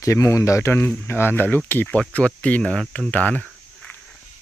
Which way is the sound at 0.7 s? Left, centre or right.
Left.